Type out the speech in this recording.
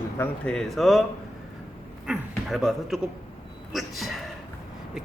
상태에서 밟아서 조금.